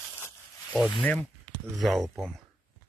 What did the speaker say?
Одним залпом.